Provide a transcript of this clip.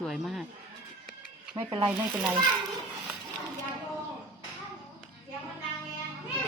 สวยมาก ไม่เป็นไรไม่เป็นไร